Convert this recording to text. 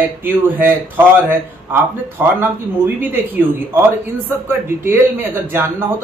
ट्यू है, थॉर है। आपने थॉर नाम की मूवी भी देखी होगी। और इन सब का डिटेल में अगर जानना हो तो।